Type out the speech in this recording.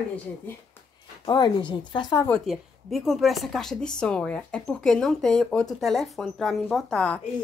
Minha gente. Olha, minha gente, faz favor, tia. Bi comprou essa caixa de som, olha. É porque não tem outro telefone pra mim botar.